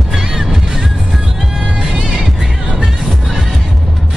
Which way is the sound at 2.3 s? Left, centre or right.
Centre.